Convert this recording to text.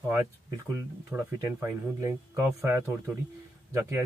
आज बिल्कुल थोड़ा fit and fine हूँ, लेकिन कफ है थोड़ी थोड़ी, जाके।